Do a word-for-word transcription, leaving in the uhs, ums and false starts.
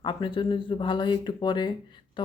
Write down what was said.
আপনার জন্য যদি ভালো হয় একটু পরে।